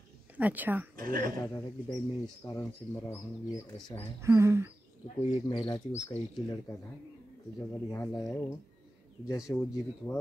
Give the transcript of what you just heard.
अच्छा। और वो बताता था कि भाई मैं इस कारण से मरा हूँ, ये ऐसा है। तो कोई एक महिला थी, उसका एक ही लड़का था, तो जब यहाँ लाया वो, तो जैसे वो जीवित हुआ।